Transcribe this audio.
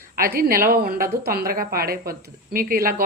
అది నిలవ ఉండదు, తొందరగా పాడైపోతుంది. మీకు ఇలా.